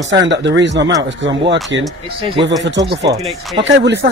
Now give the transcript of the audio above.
I'm saying that the reason I'm out is because I'm working with a photographer. Okay, well, if that's